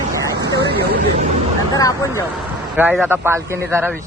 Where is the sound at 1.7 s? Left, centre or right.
Centre.